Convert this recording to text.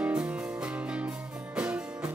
(no speech)